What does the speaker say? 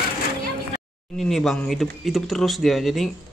Ini nih bang, hidup terus dia. Jadi.